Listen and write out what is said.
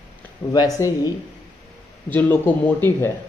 वैसे ही जो लोकोमोटिव है।